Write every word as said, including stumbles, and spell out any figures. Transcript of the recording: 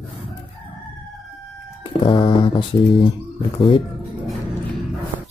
Kita kasih liquid.